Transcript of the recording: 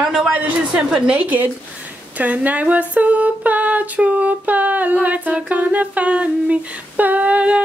I don't know why they just didn't put naked. Tonight was super trooper, lights are gonna find me, but.